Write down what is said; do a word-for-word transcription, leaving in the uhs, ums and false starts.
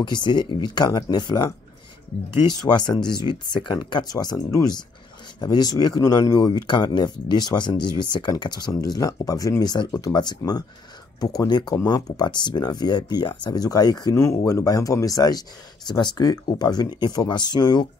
Ki se uit karantnèf la, de swasanndizwit, senkannkat, swasanndouz. Sa vle di si ou ekri nou nan nimewo uit karantnèf, de swasanndizwit, senkannkat, swasanndouz la, ou pap jwenn mesaj otomatikman pou konnen kòman pou patisipe nan V I P a. Sa vle di ou ka ekri nou, ou wè nou pa janm fè mesaj, se paske ou pa jwenn enfòmasyon yo.